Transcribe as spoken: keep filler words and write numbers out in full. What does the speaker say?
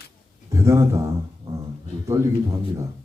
대단하다. 어, 그리고 떨리기도 합니다.